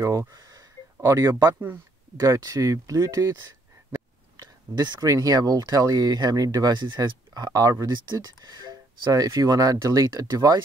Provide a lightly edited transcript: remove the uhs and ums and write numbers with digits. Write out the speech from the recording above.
Your audio button, go to Bluetooth. This screen here will tell you how many devices are registered. So if you want to delete a device,